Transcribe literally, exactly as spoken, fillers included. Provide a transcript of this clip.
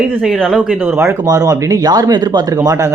கைது செய்யற அளவுக்கு இந்த ஒரு வழக்கு மாறும் அப்படின்னு யாருமே எதிர்பார்த்திருக்க மாட்டாங்க.